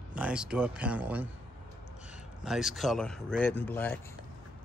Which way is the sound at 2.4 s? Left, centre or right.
Centre.